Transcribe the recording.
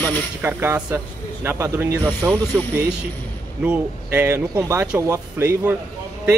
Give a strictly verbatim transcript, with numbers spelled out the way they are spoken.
De carcaça, na padronização do seu peixe, no, é, no combate ao off-flavor.